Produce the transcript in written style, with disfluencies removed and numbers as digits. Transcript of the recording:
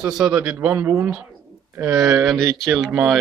As I said, I did one wound, and he killed my